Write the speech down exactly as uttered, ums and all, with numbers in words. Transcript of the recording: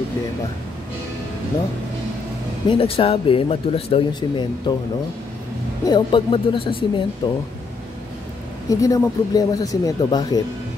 Problema, no? May nagsabi, madulas daw yung simento, no? Ngayon, pag madulas ang simento, hindi naman problema sa simento. Bakit?